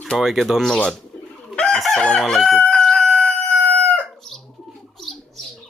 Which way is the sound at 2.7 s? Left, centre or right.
Centre.